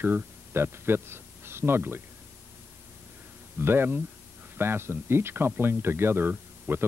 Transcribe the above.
That fits snugly. Then fasten each coupling together with a